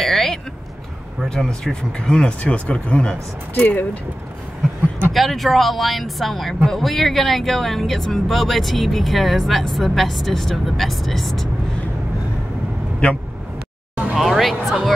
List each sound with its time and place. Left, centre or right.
0.0 s vehicle: centre
1.3 s speech: centre
5.1 s speech: centre
13.0 s speech: centre
14.1 s music: centre